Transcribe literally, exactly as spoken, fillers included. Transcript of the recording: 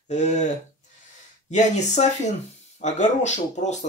Э, Янис Сафин огорошил просто.